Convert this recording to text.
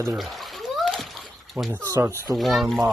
When it starts to warm up.